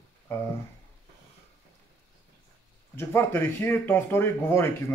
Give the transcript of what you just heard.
Джаквар Тарихи, том 2, говорейки.